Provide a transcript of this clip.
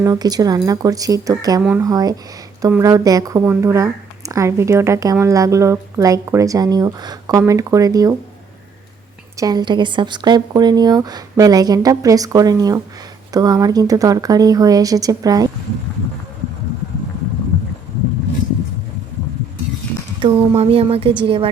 কিছু রান্না করছি, তো কেমন হয় তোমরাও দেখো বন্ধুরা। আর ভিডিওটা কেমন লাগলো লাইক করে জানিও, কমেন্ট করে দিও, চ্যানেলটাকে সাবস্ক্রাইব করে নিও, বেল আইকনটা প্রেস করে নিও। তো আমার কিন্তু তরকারি হয়ে এসেছে প্রায়। তো মামি আমাকে জিরে।